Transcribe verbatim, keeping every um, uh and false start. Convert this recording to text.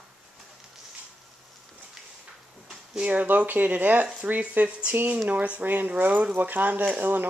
We are located at three fifteen North Rand Road, Wauconda, Illinois.